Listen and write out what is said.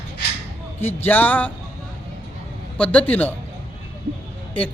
की ज्या पद्धतीनं एक